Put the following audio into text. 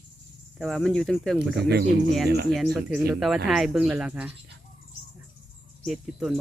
แต่ว่ามันอยู่เทิงๆ บ่ดอก แม่พิมพ์เหียนบ่ถึงดอก แต่ว่าถ่ายเบิ่งแล้วล่ะค่ะ เห็ดอยู่ต้น